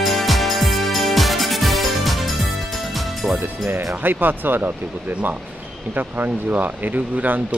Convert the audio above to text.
はですね、ハイパーツアラーということで、まあ見た感じはエルグランド